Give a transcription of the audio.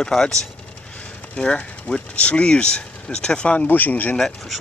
Tripods there with sleeves. There's Teflon bushings in that for